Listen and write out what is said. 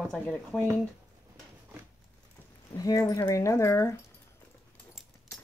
Once I get it cleaned. And here we have another.